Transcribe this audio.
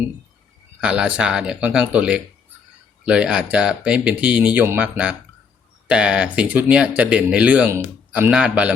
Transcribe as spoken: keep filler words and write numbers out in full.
หาราชาเนี่ยค่อนข้างตัวเล็ก เลยอาจจะไม่เป็นที่นิยมมากนัก แต่สิงห์ชุดนี้จะเด่นในเรื่องอำนาจบาร